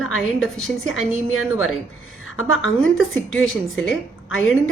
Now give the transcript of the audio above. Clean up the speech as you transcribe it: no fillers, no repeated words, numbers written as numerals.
Iron deficiency anaemia എന്ന് പറയും. അപ്പോൾ അങ്ങനത്തെ സിറ്റുവേഷൻസിൽ അയണിൻ്റെ